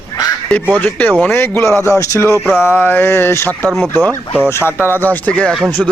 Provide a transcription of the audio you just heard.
এই প্রজেক্টে অনেকগুলো রাজহাঁস ছিল, প্রায় 60টার মতো। তো 60টা রাজহাঁস থেকে এখন শুধু